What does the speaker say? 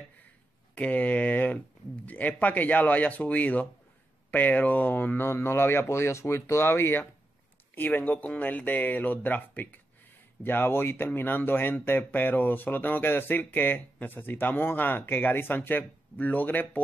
Que es para que ya lo haya subido, pero no lo había podido subir todavía. Y vengo con el de los draft picks. Ya voy terminando, gente, pero solo tengo que decir que necesitamos a que Gary Sánchez logre.